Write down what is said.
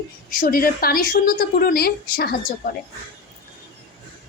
শরীরের পানি শূন্যতা পূরণে সাহায্য করে।